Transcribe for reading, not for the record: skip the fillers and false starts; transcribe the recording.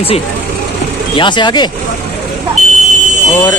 यहाँ से आगे। और।